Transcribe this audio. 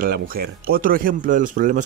La mujer. Otro ejemplo de los problemas